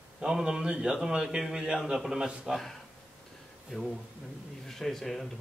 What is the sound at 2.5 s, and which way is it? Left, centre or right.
Speech, centre.